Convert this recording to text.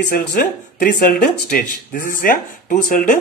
Three-celled stage. This is a two-celled.